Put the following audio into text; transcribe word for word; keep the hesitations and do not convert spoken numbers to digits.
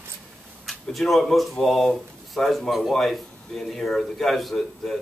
But you know what, most of all, besides my wife being here, the guys that, that